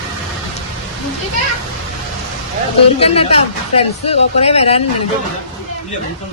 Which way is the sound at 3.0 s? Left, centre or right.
Centre.